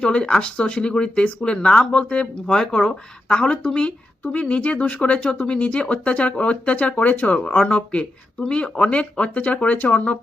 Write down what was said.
চলে আসছো শিলিগুড়িতে, স্কুলের নাম বলতে ভয় করো, তাহলে তুমি তুমি নিজে দোষ করেছো, তুমি নিজে অত্যাচার অত্যাচার করেছো অর্ণবকে, তুমি অনেক অত্যাচার করেছো অর্ণব।